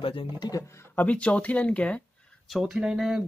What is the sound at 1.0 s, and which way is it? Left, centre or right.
Speech, left.